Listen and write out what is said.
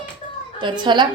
तर चला.